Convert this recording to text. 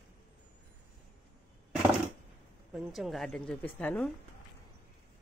కొంచెం గార్డెన్ చూపిస్తాను.